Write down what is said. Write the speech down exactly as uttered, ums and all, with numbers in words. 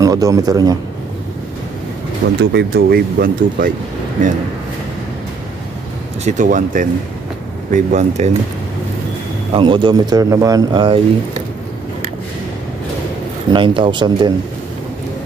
Ang odometer niya. one two five to Wave one two five. Ayan. Tapos ito one ten. Wave one ten. Ang odometer naman ay nine thousand din.